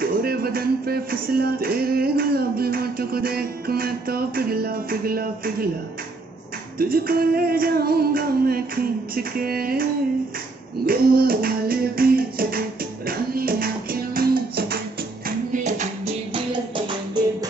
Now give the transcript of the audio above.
गोरे बदन पे फिसला, तेरे गुलाबी होठों को देख मैं तो पिघला पिघला पिघला। तुझको ले जाऊंगा मैं खींच के गोवा वाले बीच पे, रानी आंखें मीच के, ठंडी ठंडी बियर पियेंगे।